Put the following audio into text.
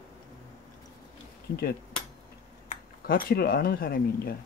진짜 가치를 아는 사람이 이제.